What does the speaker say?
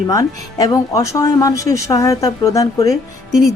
নির্মাণ এবং অসহায় মানুষের সহায়তা প্রদান করে তিনি।